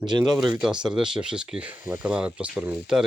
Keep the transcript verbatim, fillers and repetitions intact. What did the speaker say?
Dzień dobry, witam serdecznie wszystkich na kanale Prosper Military.